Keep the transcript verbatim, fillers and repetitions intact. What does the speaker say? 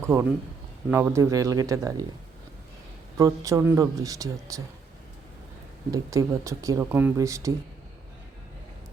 এখন নবদ্বীপ রেলগেটে দাঁড়িয়ে প্রচণ্ড বৃষ্টি হচ্ছে, দেখতেই পাচ্ছ কীরকম বৃষ্টি।